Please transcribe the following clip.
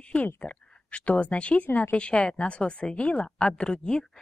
Фильтр, что значительно отличает насосы Wilo от других